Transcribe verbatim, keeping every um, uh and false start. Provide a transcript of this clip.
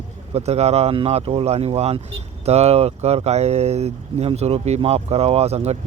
पत्रकारांना टोल आणि वाहनतळ कर कायमस्वरूपी माफ करावा. संघटने.